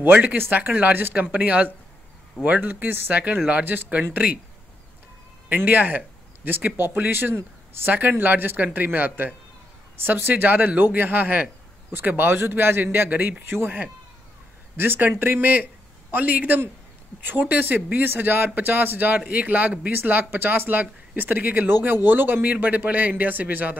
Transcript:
World की second largest company आज, world की second largest country India है, जिसकी population second largest country में आता है, सबसे ज़्यादा लोग यहाँ हैं, उसके बावजूद भी आज इंडिया गरीब क्यों है? जिस कंट्री में ओनली एकदम छोटे से 20,000, 50,000, 1 लाख, 20 लाख, 50 लाख इस तरीके के लोग हैं, वो लोग अमीर बड़े पड़े हैं इंडिया से भी ज़्यादा।